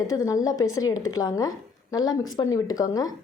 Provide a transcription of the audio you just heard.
இது நல்லா பெசரி எடுத்துக்கலாங்க. நல்லா மிக்ஸ் பண்ணி விட்டுக்கோங்க.